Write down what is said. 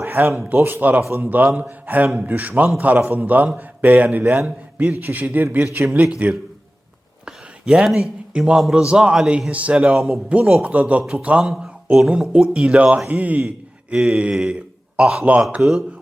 Hem dost tarafından hem düşman tarafından beğenilen bir kişidir, bir kimliktir. Yani İmam Rıza aleyhisselamı bu noktada tutan onun o ilahi ahlakı,